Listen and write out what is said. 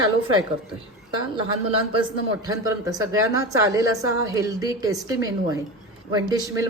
Shallow fry करतोय. आता लहान मुलांपासून मोठ्यांपर्यंत सगळ्यांना चालेल असा हा healthy tasty menu आहे. One dish meal.